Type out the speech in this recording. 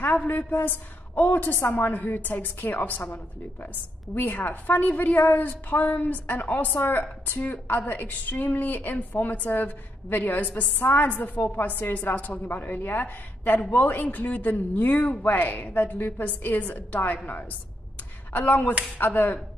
Have lupus or to someone who takes care of someone with lupus. We have funny videos, poems, and also two other extremely informative videos besides the 4-part series that I was talking about earlier that will include the new way that lupus is diagnosed, along with other